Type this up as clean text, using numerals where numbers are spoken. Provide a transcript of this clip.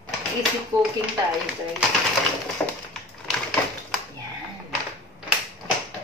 Easy cooking tayo, guys. Yan.